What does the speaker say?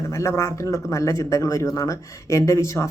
നല്ല പ്രാർത്ഥനകൾക്ക് നല്ല ചിന്തകൾ വരുമെന്നാണ് എന്റെ വിശ്വാസം.